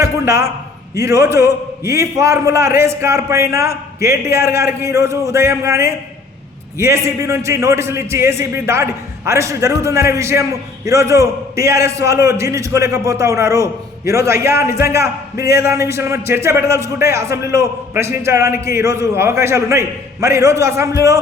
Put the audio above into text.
కాకుండా ఈరోజు ఈ formula race car పైన కేటీఆర్ గారికి ఈరోజు ఉదయం కానీ ఏసీబీ నుంచి నోటీసులు ఇచ్చి ఏసీబీ దాడి అరెస్టు జరుగుతుందనే విషయం ఈరోజు టీఆర్ఎస్ వాళ్ళు జీర్ణించుకోలేకపోతా ఉన్నారు. ఈరోజు అయ్యా నిజంగా మీరు ఏదాని విషయంలో చర్చ పెట్టదలుచుకుంటే అసెంబ్లీలో ప్రశ్నించడానికి ఈరోజు అవకాశాలు ఉన్నాయి. మరి ఈరోజు అసెంబ్లీలో.